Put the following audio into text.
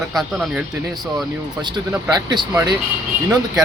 ಅಂತ ನಾನು ಹೇಳ್ತೀನಿ. ಸೊ ನೀವು ಫಸ್ಟ್ ಇದನ್ನು ಪ್ರಾಕ್ಟೀಸ್ ಮಾಡಿ. ಇನ್ನೊಂದು.